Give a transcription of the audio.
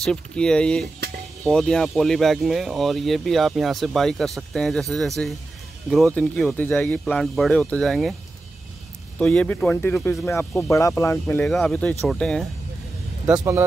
Shift की है ये पौध यहाँ पॉलीबैग में, और ये भी आप यहाँ से बाई कर सकते हैं। जैसे जैसे ग्रोथ इनकी होती जाएगी, प्लांट बड़े होते जाएंगे। तो ये भी 20 रुपीज़ में आपको बड़ा प्लांट मिलेगा। अभी तो ये छोटे हैं, 10-15